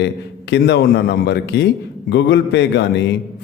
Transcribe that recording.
కింద ఉన్న నంబర్కి గూగుల్ పే కానీ.